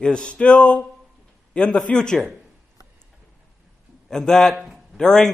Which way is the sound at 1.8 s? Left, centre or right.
Centre.